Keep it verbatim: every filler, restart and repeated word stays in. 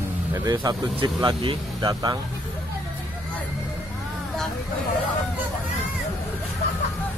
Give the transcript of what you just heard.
Jadi satu jeep lagi datang.